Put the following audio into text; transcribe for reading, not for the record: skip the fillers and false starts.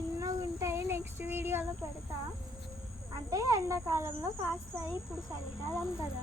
చిన్నగా ఉంటాయి, నెక్స్ట్ వీడియోలో పెడతా. అంటే ఎండాకాలంలో కాస్తాయి, ఇప్పుడు చలికాలం కదా.